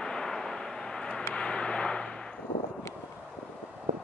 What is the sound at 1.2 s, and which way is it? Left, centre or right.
Vehicle, left.